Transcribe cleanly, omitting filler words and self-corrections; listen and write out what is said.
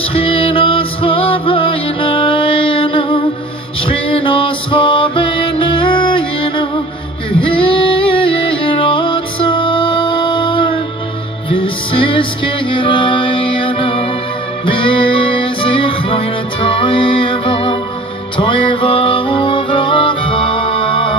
Shchinos Chabayneinu, Shchinos Chabayneinu, Yehi Ratzon, V'siz Kireinu, B'zichroin Toiva, Toiva Uvracha.